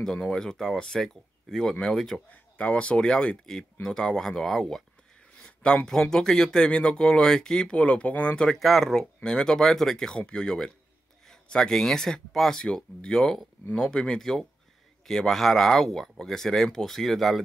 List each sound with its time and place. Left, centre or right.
0.0 s speech: centre
2.6 s speech: left
3.5 s speech: centre
5.4 s a sound: centre
5.9 s speech: centre
7.7 s speech: left
8.5 s speech: centre